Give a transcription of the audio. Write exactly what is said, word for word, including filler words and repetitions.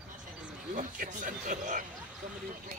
Somebody.